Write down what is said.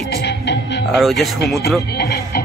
আর ওই যে সমুদ্র।